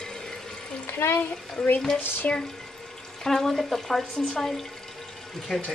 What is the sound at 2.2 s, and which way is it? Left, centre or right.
Speech, left.